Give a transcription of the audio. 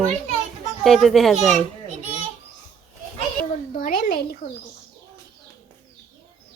তাই তো দেখা যায়। ধরে নেই লিখন।